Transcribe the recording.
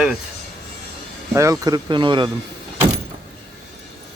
Evet. Hayal kırıklığına uğradım.